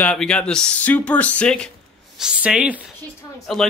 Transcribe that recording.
We got this super sick, safe She's telling